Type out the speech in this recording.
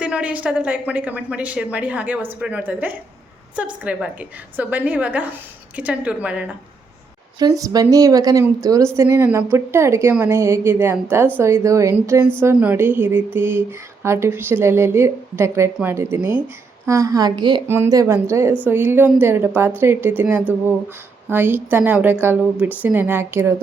ನೋಡಿ, ಇಷ್ಟ ಆದರೆ ಲೈಕ್ ಮಾಡಿ, ಕಮೆಂಟ್ ಮಾಡಿ, ಶೇರ್ ಮಾಡಿ. ಹಾಗೆ ಹೊಸಬ್ರು ನೋಡ್ತಾ ಇದ್ದರೆ ಸಬ್ಸ್ಕ್ರೈಬ್ ಆಗಿ. ಸೊ ಬನ್ನಿ, ಇವಾಗ ಕಿಚನ್ ಟೂರ್ ಮಾಡೋಣ. ಫ್ರೆಂಡ್ಸ್, ಬನ್ನಿ, ಇವಾಗ ನಿಮ್ಗೆ ತೋರಿಸ್ತೀನಿ ನನ್ನ ಪುಟ್ಟ ಅಡುಗೆ ಮನೆ ಹೇಗಿದೆ ಅಂತ. ಸೊ ಇದು ಎಂಟ್ರೆನ್ಸು ನೋಡಿ, ಈ ರೀತಿ ಆರ್ಟಿಫಿಷಿಯಲ್ ಎಲೆಯಲ್ಲಿ ಡೆಕೋರೇಟ್ ಮಾಡಿದ್ದೀನಿ. ಹಾಗೆ ಮುಂದೆ ಬಂದರೆ, ಸೊ ಇಲ್ಲೊಂದೆರಡು ಪಾತ್ರೆ ಇಟ್ಟಿದ್ದೀನಿ. ಅದು ಈಗ ತಾನೇ ಅವರೆಕಾಳು ಬಿಡಿಸಿ ನೆನೆ ಹಾಕಿರೋದು.